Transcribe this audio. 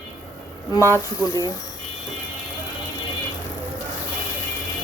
মাছগুলি।